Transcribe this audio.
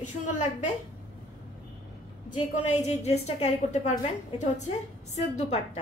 সুন্দর লাগবে, যে কোনো এই যে ড্রেসটা ক্যারি করতে পারবেন। এটা হচ্ছে সিল্ক দুপাট্টা।